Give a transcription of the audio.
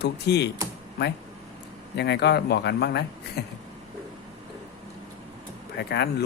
ทุกที่ไหม ยังไงก็บอกกันบ้างนะ ไปกัน